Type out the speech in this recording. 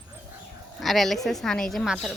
আর অ্যালেক্সের সান এই যে মাথার।